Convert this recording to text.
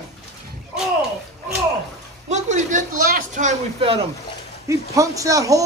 Oh, oh, look what he did last time we fed him. He punched that hole.